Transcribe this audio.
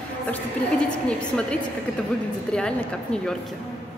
Так что переходите к ней, посмотрите, как это выглядит реально, как в Нью-Йорке.